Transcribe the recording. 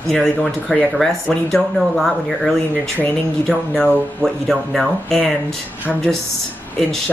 You know, they go into cardiac arrest. When you don't know a lot, when you're early in your training, you don't know what you don't know. And I'm just in shock.